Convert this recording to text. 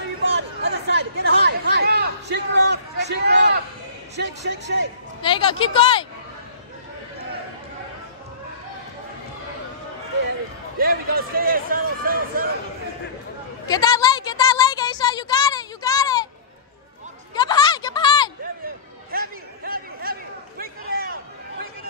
Your body. Other side. Get high, high. Shake her off. Shake her off. Shake, shake, shake. There you go. Keep going. There we go. Stay there. Settle, settle, settle. Get that leg. Get that leg, Aisha. You got it. You got it. Get behind. Get behind. There we go. Heavy, heavy, heavy. Break her down. Break her down.